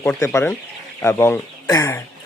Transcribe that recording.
করতে পারেন এবং।